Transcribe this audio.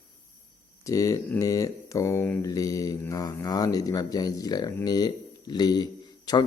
1 2 3 4 5 5နေဒီမှာပြန်ကြည့်လိုက်တော့2 4 6။